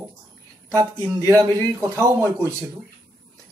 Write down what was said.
তাত ইন্দিৰা মিৰিৰ কথাও মই কৈছিলোঁ।